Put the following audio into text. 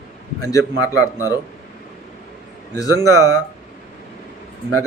అని చెప్పి మాట్లాడుతున్నారు. నిజంగా.